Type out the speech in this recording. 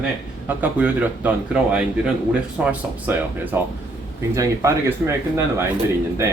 아까 보여드렸던 그런 와인들은 오래 숙성할 수 없어요. 그래서 굉장히 빠르게 수명이 끝나는 와인들이 있는데.